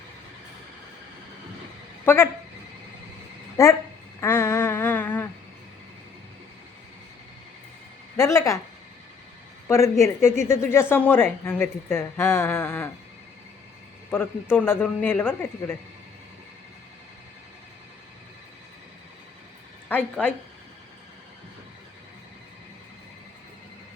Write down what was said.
पकड, धर. हां हां हां हां, धरलं का? परत गेलं ते तिथं तुझ्या समोर आहे हंग तिथं. हां हां हां, परत तोंडा धरून नेलं बरं का तिकडे. ऐक ऐक.